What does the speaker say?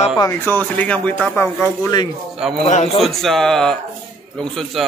Tapang, igso silingan Boy Tapang kaog uling. Sa among lungsod sa.